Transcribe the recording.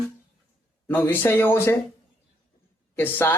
નો વિષય એવો છે કે.